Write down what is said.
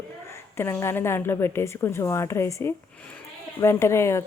తినంగానే దాంట్లో పెట్టేసి కొంచెం వాటర్ వేసి వెంటనే.